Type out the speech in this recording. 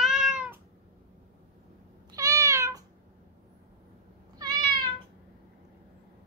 (no speech)